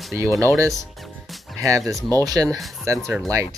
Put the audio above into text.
So you will notice I have this motion sensor light.